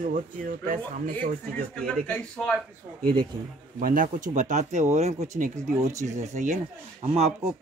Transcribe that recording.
और चीज़ होता है, सामने से और चीज़ होती है। देखिए ये देखिए, बंदा कुछ बताते और हैं, कुछ निकलती और चीज़ है, सही है ना। हम आपको।